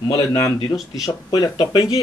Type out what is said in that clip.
मलाई नाम दिनुहोस्, ती सबैलाई तपाईँकै।